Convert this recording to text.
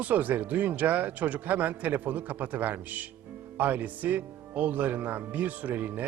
Bu sözleri duyunca çocuk hemen telefonu kapatıvermiş. Ailesi oğullarından bir süreliğine